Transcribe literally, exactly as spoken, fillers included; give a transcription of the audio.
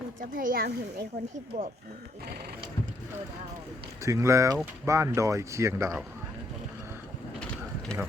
หนูจะพยายามเห็นไอ้คนที่บวกมือ ถึงแล้วบ้านดอยเคียงดาว นี่ครับ